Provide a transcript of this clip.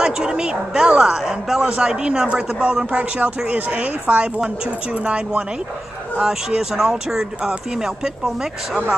Want you to meet Bella, and Bella's ID number at the Baldwin Park Shelter is A5122918. She is an altered female pit bull mix, about